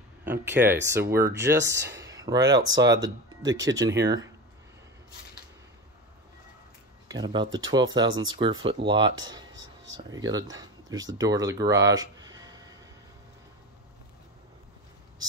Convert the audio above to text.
Okay, so we're just right outside the kitchen here. Got about the 12,000 square foot lot. Sorry, there's the door to the garage.